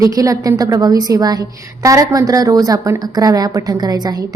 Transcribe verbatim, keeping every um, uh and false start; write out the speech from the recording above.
देखील अत्यंत प्रभावी सेवा आहे. तारक मंत्र रोज आपण अकरा वेळा पठण करायचं आहे.